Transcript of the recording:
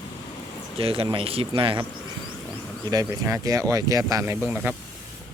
เจอกันใหม่คลิปหน้าครับ จะได้ไปหาแก้อ้อยแก้ตาลในเบื้องนะครับ